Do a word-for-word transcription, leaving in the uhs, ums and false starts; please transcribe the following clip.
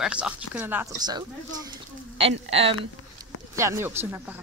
Ergens achter kunnen laten of zo. En um, ja, nu op zoek naar paraplu.